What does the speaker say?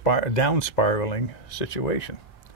down spiraling situation.